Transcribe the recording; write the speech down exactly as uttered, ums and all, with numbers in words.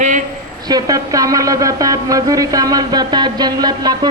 शेतात कामाला जातात, मजुरी कामाला जातात, जंगलात लाकूड.